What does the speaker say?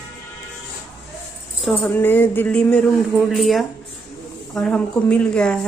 तो हमने दिल्ली में रूम ढूंढ लिया और हमको मिल गया है।